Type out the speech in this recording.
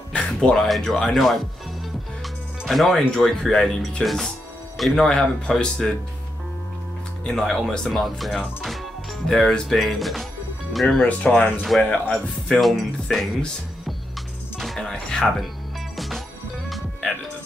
What I enjoy. I know I enjoy creating because even though I haven't posted in like almost a month now, there has been numerous times where I've filmed things and I haven't edited.